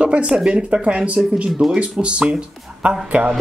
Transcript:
Tô percebendo que está caindo cerca de 2% a cada